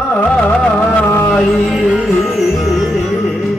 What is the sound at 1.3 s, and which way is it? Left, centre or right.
Music, centre.